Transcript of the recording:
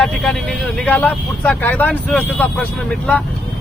ठिकाणी निघाला. पुढचा कायदा आणि सुव्यवस्थेचा प्रश्न मिटला.